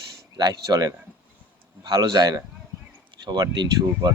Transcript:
Life চলে না, ভালো যায় না। সবার দিন শুরু।